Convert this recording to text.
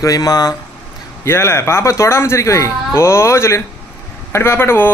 வைமா. ஏல பாப்பா தொடாம சிரிக்க வை. ஓ சொல்லி அப்படி பாப்பாட்ட ஓ.